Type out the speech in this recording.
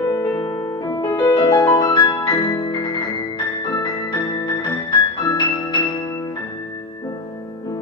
(no speech)